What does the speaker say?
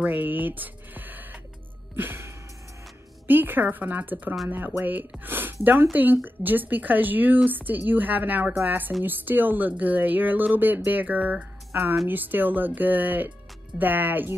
Be careful not to put on that weight. Don't think just because you have an hourglass and you still look good, you're a little bit bigger, you still look good, that you